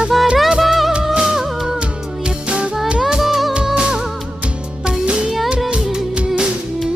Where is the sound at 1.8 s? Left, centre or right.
Right.